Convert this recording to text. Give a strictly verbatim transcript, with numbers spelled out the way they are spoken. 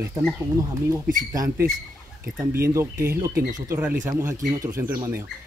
Estamos con unos amigos visitantes que están viendo qué es lo que nosotros realizamos aquí en nuestro centro de manejo.